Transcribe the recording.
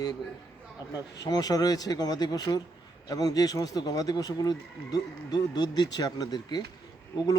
আপনার সমস্যা রয়েছে গবাদি পশুর এবং যে সমস্ত গবাদি পশুগুলো দুধ দিচ্ছে আপনাদেরকে, ওগুলো।